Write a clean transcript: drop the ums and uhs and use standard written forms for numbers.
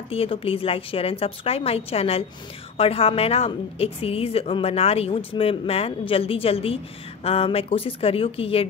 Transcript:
आती है तो please like, share and subscribe my channel. और हाँ, मैं ना एक सीरीज़ बना रही हूँ जिसमें मैं जल्दी जल्दी मैं कोशिश कर रही हूँ कि ये।